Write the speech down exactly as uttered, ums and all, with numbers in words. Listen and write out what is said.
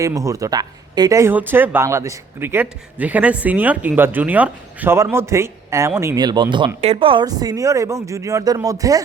এই মুহূর্তটা। এটাই হচ্ছে বাংলাদেশ ক্রিকেট, যেখানে সিনিয়র কিংবা জুনিয়র সবার মধ্যেই এমনই মেলবন্ধন। এরপর সিনিয়র এবং জুনিয়রদের মধ্যে।